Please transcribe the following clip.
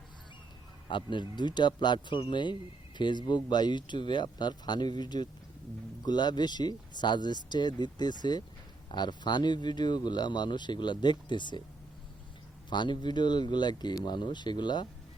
আপনার দুইটা প্ল্যাটফর্মেই ফেসবুক বা ইউটিউবে আপনার ফানি ভিডিওগুলা বেশি সাজেস্টে দিতেছে, আর ফানি ভিডিওগুলা মানুষ এগুলা দেখতেছে। ফানি ভিডিওগুলা কি মানুষ এগুলা।